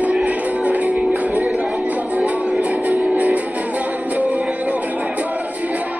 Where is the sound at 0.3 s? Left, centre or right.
Right.